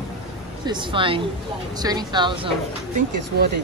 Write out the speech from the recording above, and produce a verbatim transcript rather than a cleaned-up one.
This is fine. twenty thousand. I think it's worth it.